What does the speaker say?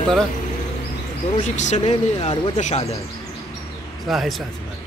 Ddruj i yessalayen ar Lwad Aceɛlan. Ṣaḥit, ṣaḥit.